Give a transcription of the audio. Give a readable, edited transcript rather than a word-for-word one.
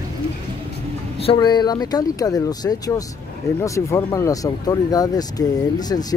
Sobre la mecánica de los hechos, nos informan las autoridades que el licenciado